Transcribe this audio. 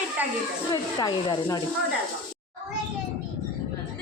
Fit ಆಗಿದ್ದಾರೆ ನೋಡಿ. ಹೌದಲ್ವಾ?